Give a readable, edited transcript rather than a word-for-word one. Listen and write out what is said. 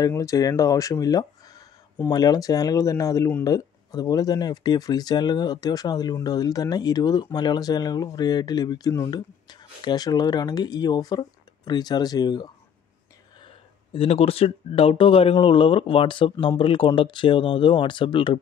കാര്യങ്ങളും ചെയ്യേണ്ട ആവശ്യമില്ല. മലയാളം ചാനലുകൾ തന്നെ അതിലുണ്ട്. അതുപോലെ തന്നെ FTA free ചാനലുകൾ അത്യാവശ്യം അതിലുണ്ട്. അതിൽ തന്നെ 20 മലയാളം ചാനലുകൾ ഫ്രീ ആയിട്ട് ലഭിക്കുന്നുണ്ട്. ക്യാഷ് ഉള്ളവരാണെങ്കിൽ ഈ ഓഫർ റീചാർജ് ചെയ്യുക. ഇതിനെക്കുറിച്ച് ഡൗട്ടോ കാര്യങ്ങളോ ഉള്ളവർ വാട്സപ്പ് നമ്പറിൽ കോൺടാക്ട് ചെയ്യാവുന്നത്. വാട്സപ്പിൽ.